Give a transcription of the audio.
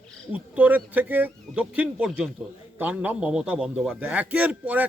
উত্তরের থেকে দক্ষিণ পর্যন্ত তার নাম মমতা বন্দ্যোপাধ্যায়। একের পর এক।